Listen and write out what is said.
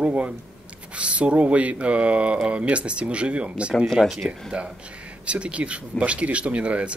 В суровой местности мы живем. На контрасте. Да. Все-таки в Башкирии что мне нравится?